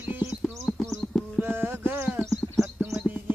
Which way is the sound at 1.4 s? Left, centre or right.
Right.